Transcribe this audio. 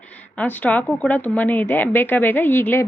Stock ಕೂಡ ತುಂಬಾ ಇದೆ. ಬೇಗ ಬೇಗ ಈಗಲೇ.